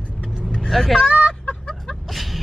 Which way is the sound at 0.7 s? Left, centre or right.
Centre.